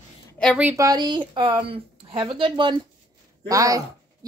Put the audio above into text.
Everybody, have a good one. Yeah. Bye.